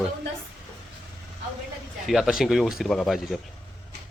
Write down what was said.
ही आता शिंग व्यवस्थित बघा भाजीची आपली.